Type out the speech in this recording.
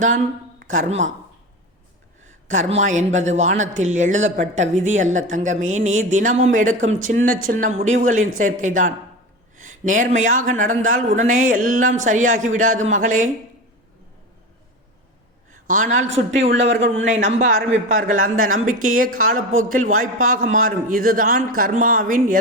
தான் கர்மா. கர்மா என்பது வானத்தில் எழுதப்பட்ட விதி அல்ல தங்கமே. நீ தினமும் எடுக்கும் சின்ன சின்ன முடிவுகளின் சேர்க்கைதான். நேர்மையாக நடந்தால் உடனே எல்லாம் சரியாகி விடாது மகளே. ஆனால் சுற்றி உள்ளவர்கள் உன்னை நம்ப ஆரம்பிப்பார்கள். அந்த நம்பிக்கையே காலப்போக்கில் வாய்ப்பாக மாறும். இதுதான் கர்மாவின்.